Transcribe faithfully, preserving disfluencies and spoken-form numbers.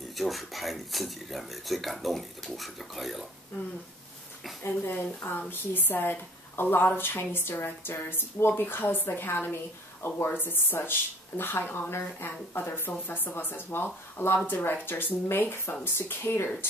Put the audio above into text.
你就是拍你自己认为最感动你的故事就可以了。 And then um, he said a lot of Chinese directors, well, because the Academy Awards is such a high honor and other film festivals as well, a lot of directors make films to cater.